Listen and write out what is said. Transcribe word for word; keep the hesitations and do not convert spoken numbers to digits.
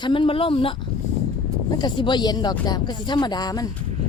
คันมันมาล่มเนาะ มันก็สิบ่เย็นดอกจ้ะมันก็สิธรรมดามัน